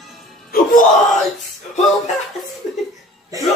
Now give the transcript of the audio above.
What? Who passed me?